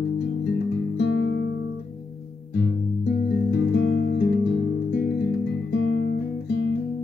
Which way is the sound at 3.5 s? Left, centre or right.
Left.